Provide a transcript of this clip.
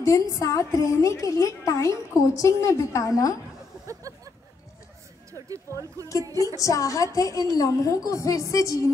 दिन साथ रहने के लिए टाइम कोचिंग में बिताना। कितनी चाहत है इन लम्हों को फिर से जीने।